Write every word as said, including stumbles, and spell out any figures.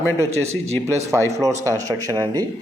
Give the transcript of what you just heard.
Apartment వచ్చేసి G plus five floors construction అండి.